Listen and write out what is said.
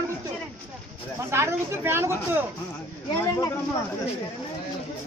మన తాడు గుర్తు, ఫ్యాన్ గుర్తు.